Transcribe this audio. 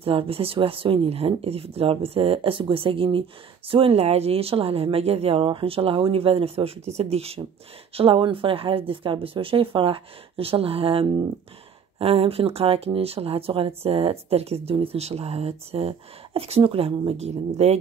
Rebbi taswiɛt s wayen yelhan, ad ibeddel Rebbi aseggas-agi-nni s wayen lɛali, ncallah lhemm-agi ad iruḥ, ncallah win ibaɛden ɣef twacult-is ad d-ikcem, ncallah win nefriḥ ara d-ifk Rebbi s wacu yefreḥ, ncallah, amek neqqar akken, ncallah ad tuɣal ad tedderked ddunit, ncallah ad kksen akk lehmum-agi yellan. D ayagi.